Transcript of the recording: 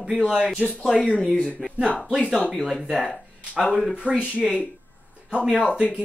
Be like, just play your music, man. No, please don't be like that. I would appreciate, help me out thinking.